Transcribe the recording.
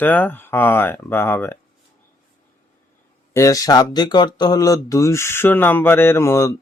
হয় বা হবে। এর শাব্দিক অর্থ হলো 200 নাম্বারের।